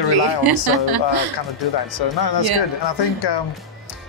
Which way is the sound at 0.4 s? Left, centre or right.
Right.